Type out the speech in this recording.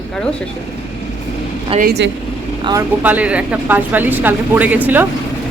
কারও শেষ হয়ে। আর এই যে আমার গোপালের একটা পাশবালিশ কালকে পড়ে গেছিলো।